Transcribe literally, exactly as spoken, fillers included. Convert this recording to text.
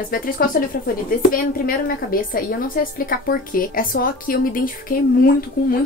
Beatriz, qual é o seu livro favorito? Esse vem primeiro na minha cabeça e eu não sei explicar porquê. É só que eu me identifiquei muito com muito.